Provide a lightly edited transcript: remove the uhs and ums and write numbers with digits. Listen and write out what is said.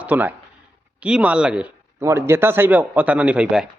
নাই। কি মাল লাগে তোমার, যেটা চাইবা অতা নানি পাইবা।